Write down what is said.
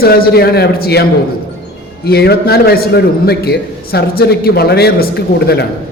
സർജറിയാണ് അവർ ചെയ്യാൻ പോകുന്നത്. ഈ 74 വയസ്സുള്ള ഒരു ഉമ്മയ്ക്ക് സർജറിക്ക് വളരെ റിസ്ക് കൂടുതലാണ്.